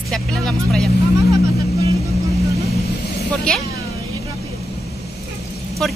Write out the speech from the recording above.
Apenas vamos para allá. Vamos a pasar por algo corto, ¿no? ¿Por qué? Para ir rápido. ¿Por